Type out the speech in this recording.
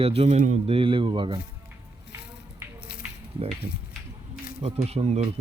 জমির মধ্যে লেবু বাগান, দেখেন কত সুন্দর।